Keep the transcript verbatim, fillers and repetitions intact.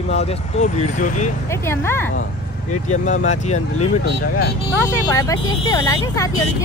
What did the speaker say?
त्यस्तो भिड थियो कि एटिएममा। एटिएममा माथि अन्त लिमिट हुन्छ क्या। दसैँ भएपछि यस्तै होला कि साथीहरू।